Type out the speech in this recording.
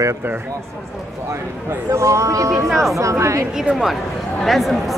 Up there. So we can be, no, we can be in either one. That's